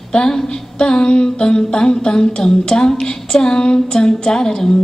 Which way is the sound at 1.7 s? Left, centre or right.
Left.